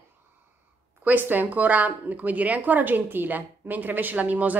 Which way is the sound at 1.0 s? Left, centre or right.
Right.